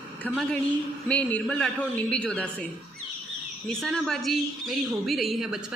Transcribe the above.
खमा घणी, मैं निर्मल राठौड़ निम्बी जोधा से। निशानाबाजी मेरी हॉबी रही है बचपन।